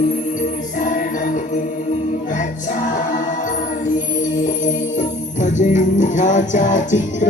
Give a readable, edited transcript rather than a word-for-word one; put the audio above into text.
अजिंठ्याच्या चित्र.